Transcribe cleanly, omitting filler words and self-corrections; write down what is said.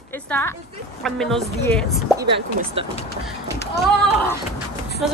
Está a menos 10 y vean cómo está. ¡Oh! No.